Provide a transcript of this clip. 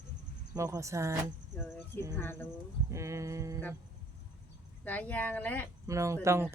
บ่ข้าวสาร โดย 15 โล กับหลายอย่างแหละ น้องต้อง